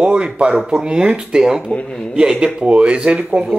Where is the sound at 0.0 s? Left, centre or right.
Right.